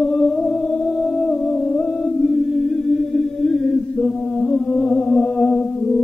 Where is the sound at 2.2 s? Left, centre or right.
Centre.